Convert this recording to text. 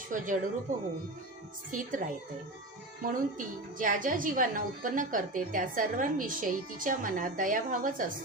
जडरूप होऊन स्थित राहते. म्हणून ती ज्या ज्या जीवांना उत्पन्न करते, त्या सर्वांविषयी तिच्या मनात दयाभावच असतो.